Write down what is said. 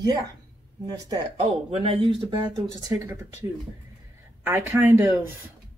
Yeah, that's that. Oh, when I use the bathroom to take number two, I kind of